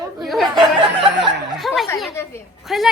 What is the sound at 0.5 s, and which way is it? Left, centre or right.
Speech, centre.